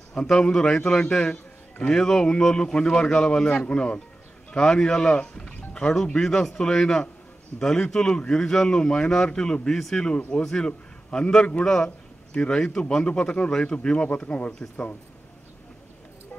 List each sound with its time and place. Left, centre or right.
0.1 s a man's voice: centre